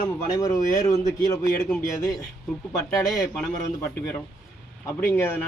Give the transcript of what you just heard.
நம்ம பனைமரம் வேர் வந்து கீழே போய் எடுக்க முடியாது. உப்பு பட்டாலே பனைமரம் வந்து பட்டு போயிடும். அப்படிங்கிறதுனால.